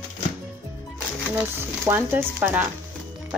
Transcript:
Unos guantes para